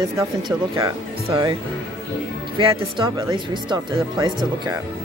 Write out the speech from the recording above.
There's nothing to look at, so if we had to stop, at least we stopped at a place to look at.